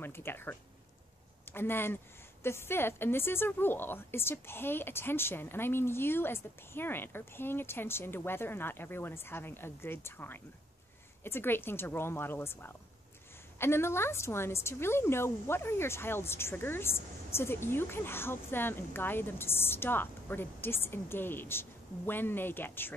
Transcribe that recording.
Could get hurt. And then the fifth, and this is a rule, is to pay attention. And I mean you as the parent are paying attention to whether or not everyone is having a good time. It's a great thing to role model as well. And then the last one is to really know what are your child's triggers so that you can help them and guide them to stop or to disengage when they get triggered.